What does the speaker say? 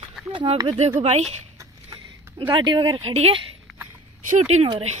वहाँ पे देखो भाई गाड़ी वगैरह खड़ी है, शूटिंग हो रही है।